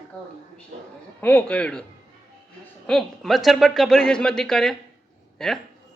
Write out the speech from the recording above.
હું કયડું? હું મચ્છર બટકા ભરી જઈશ મારા દીકરાને? હે?